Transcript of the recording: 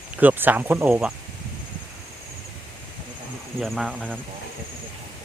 เกือบ3 คนโอบอะ ใหญ่มากนะครับ